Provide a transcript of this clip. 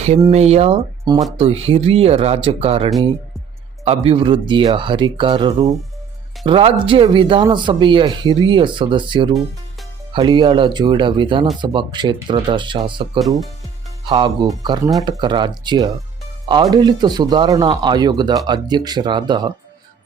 ಹೆಮ್ಮೆಯ ಮತ್ತು ಹಿರಿಯ ರಾಜಕಾರಣಿ, ಅಭಿವೃದ್ಧಿಯ ಹರಿಕಾರರು, ರಾಜ್ಯ ವಿಧಾನಸಭೆಯ ಹಿರಿಯ ಸದಸ್ಯರು, ಹಳಿಯಾಳ ಜೋಯಿಡಾ ವಿಧಾನಸಭಾ ಕ್ಷೇತ್ರದ ಶಾಸಕರು ಹಾಗೂ ಕರ್ನಾಟಕ ರಾಜ್ಯ ಆಡಳಿತ ಸುಧಾರಣಾ ಆಯೋಗದ ಅಧ್ಯಕ್ಷರಾದ.